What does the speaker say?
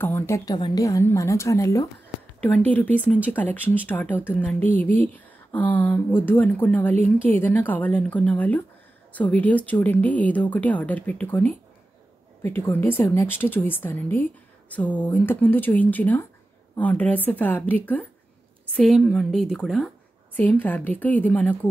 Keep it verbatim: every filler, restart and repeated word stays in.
Contact అవ్వండి. And మన ఛానల్లో ట్వంటీ రూపీస్ నుంచి కలెక్షన్ స్టార్ట్ అవుతుందండి. ఇవి వద్దు అనుకున్న వాళ్ళు, ఇంకేదన్నా కావాలనుకున్న వాళ్ళు సో వీడియోస్ చూడండి, ఏదో ఒకటి ఆర్డర్ పెట్టుకొని పెట్టుకోండి. సో నెక్స్ట్ చూపిస్తానండి. సో ఇంతకుముందు చూపించిన dress fabric same అండి, ఇది కూడా సేమ్ ఫ్యాబ్రిక్. ఇది మనకు.